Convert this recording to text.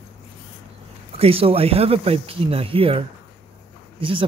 Okay, so I have a 5 kina here. This is a